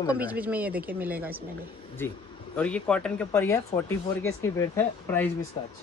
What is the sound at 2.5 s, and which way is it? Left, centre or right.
Speech, centre.